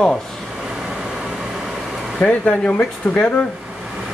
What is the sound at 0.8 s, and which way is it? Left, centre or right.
Vehicle, centre.